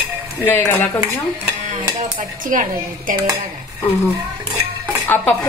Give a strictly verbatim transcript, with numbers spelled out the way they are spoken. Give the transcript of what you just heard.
వేగాల కొంచెం. పచ్చిగా ఉండదు, తెల్లగా. ఆ పప్పు.